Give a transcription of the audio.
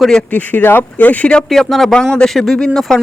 একটি সিরাপ। এই সিরাপটি আপনারা বাংলাদেশের বিভিন্ন।